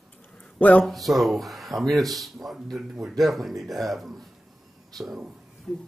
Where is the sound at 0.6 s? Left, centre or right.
Left.